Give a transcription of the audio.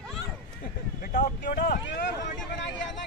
बेटा उठती हो ना।